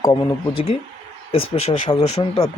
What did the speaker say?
Common উপযোগী special সাজেশনটা।